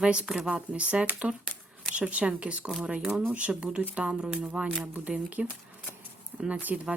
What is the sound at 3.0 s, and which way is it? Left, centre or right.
Speech, centre.